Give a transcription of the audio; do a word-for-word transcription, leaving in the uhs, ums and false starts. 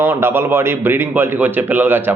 Double body breeding క్వాలిటీకి వచ్చే పిల్లలుగా.